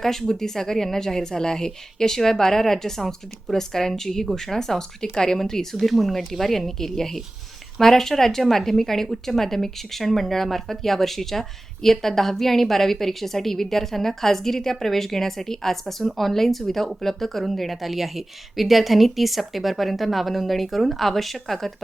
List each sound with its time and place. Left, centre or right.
0.0 s speech: centre
5.8 s speech: centre